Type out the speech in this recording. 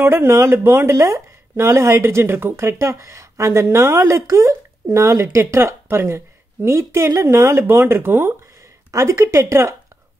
4 பாண்டில் 4 ஹைட்ரஜன் இருக்கும், கரெக்டாக? அந்த 4க்கு 4 டெட்ரா பாருங்கள். மீத்தேனில் 4 பாண்ட் இருக்கும், அதுக்கு டெட்ரா.